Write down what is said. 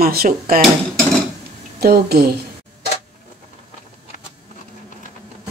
Masukkan toge.